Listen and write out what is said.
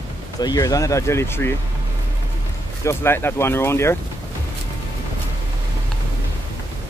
So here's another jelly tree, just like that one round here.